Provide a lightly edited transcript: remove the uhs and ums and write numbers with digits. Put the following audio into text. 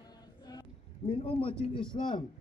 من أمة الإسلام.